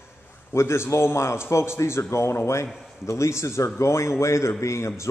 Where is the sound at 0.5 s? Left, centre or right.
Left.